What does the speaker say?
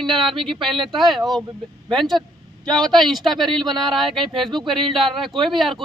Indian army की पहन लेता है। और बेंच क्या होता है, इंस्टा पे रील बना रहा है, कहीं फेसबुक पे रील डाल रहा है, कोई भी यार।